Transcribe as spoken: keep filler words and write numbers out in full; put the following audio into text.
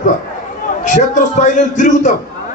క్షేత్రస్థాయిలో తిరుగుతాం.